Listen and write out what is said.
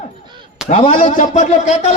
రావాలి చప్పట్లు కేకలు.